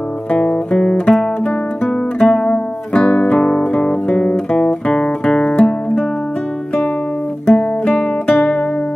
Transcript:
(no speech)